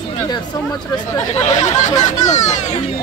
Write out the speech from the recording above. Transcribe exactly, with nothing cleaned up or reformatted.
We have so much respect for them because we.